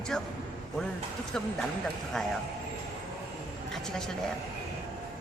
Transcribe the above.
그죠? 오늘 뚝섬 나눔장터 가요. 같이 가실래요?